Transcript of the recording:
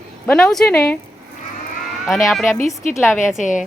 બનાવવું છે ને? અને આપણે આ બિસ્કિટ લાવ્યા છે.